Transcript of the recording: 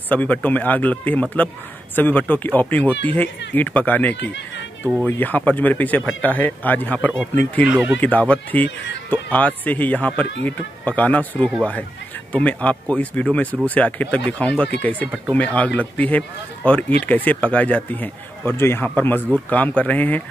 सभी भट्टों में आग लगती है, मतलब सभी भट्टों की ओपनिंग होती है ईंट पकाने की। तो यहाँ पर जो मेरे पीछे भट्टा है, आज यहाँ पर ओपनिंग थी, लोगों की दावत थी, तो आज से ही यहाँ पर ईंट पकाना शुरू हुआ है। तो मैं आपको इस वीडियो में शुरू से आखिर तक दिखाऊंगा कि कैसे भट्टों में आग लगती है और ईंट कैसे पकाई जाती हैं और जो यहाँ पर मजदूर काम कर रहे हैं।